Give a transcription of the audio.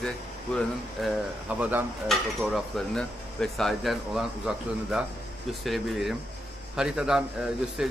Buranın havadan fotoğraflarını ve sahilden olan uzaklığını da gösterebilirim. Haritadan göstereceğim.